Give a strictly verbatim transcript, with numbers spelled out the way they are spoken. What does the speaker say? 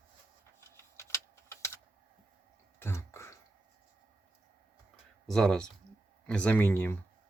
Так. Зараз замінюємо.